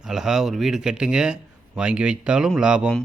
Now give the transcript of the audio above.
அழகாக ஒரு வீடு கட்டுங்க. வாங்கி வைத்தாலும் லாபம்.